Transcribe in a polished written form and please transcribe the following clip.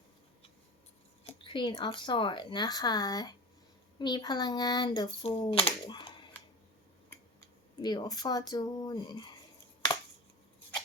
Queen of Swords นะคะ มีพลังงาน The Fool Wheel of Fortune.